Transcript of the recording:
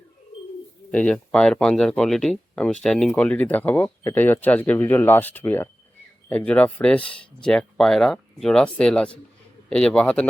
এই যে পায়ের পাঞ্জার কোয়ালিটি, আমি স্ট্যান্ডিং কোয়ালিটি দেখাবো। এটাই হচ্ছে আজকের video last pair. এক জোড়া ফ্রেশ জ্যাক পায়রা জোড়া সেল আছে। এই যে বাহাতে।